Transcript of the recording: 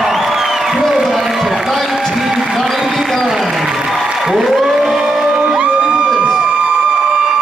Throwback to 1999. Oh, you ready for this?